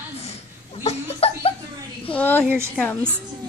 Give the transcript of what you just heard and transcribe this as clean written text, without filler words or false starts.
Oh, here she comes.